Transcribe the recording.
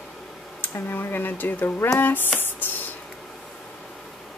And then we're going to do the rest.